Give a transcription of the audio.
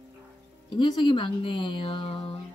이 녀석이 막내예요.